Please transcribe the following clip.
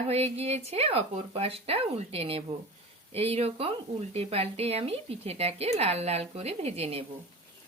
হয়ে গিয়েছে, অপর পাশটা উল্টে নেব। এই রকম উল্টে পাল্টে আমি পিঠেটাকে লাল লাল করে ভেজে নেব।